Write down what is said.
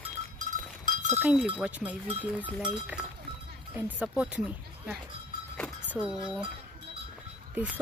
So kindly watch my videos, like and support me. Yeah. So there's